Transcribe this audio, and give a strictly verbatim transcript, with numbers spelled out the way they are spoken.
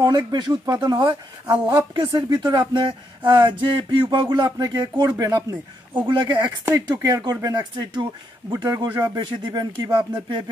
অনেক বেশি উৎপাদন হয়। আর লাভ কেসের ভিতরে আপনি যে পিউপাগুলো আপনাকে করবেন, আপনি ওগুলাকে এক্সট্রা একটু কেয়ার করবেন, এক্সট্রা একটু ভুট্টার গোসা বেশি দিবেন, কিংবা আপনার পেঁপে।